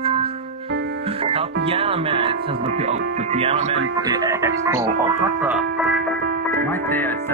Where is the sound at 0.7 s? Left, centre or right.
Right.